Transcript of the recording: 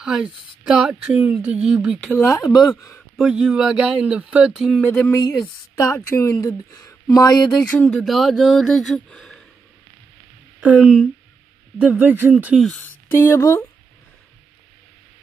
High statue in the UB Collectible, but you are getting the 13mm statue in the my edition, the Dark Zone edition, and Division 2 Steelbook.